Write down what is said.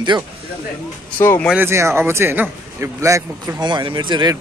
थियो। सो मैले चाहिँ यहाँ अब चाहिँ होइन, यो ब्ल्याकको ठाउँमा होइन, मेरो चाहिँ रेड।